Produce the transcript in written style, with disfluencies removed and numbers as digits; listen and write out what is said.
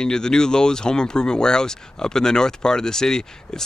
The new Lowe's Home Improvement Warehouse up in the north part of the city. It's